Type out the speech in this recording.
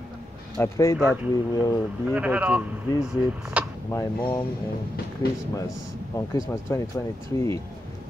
I pray that we will be able to visit my mom on Christmas 2023.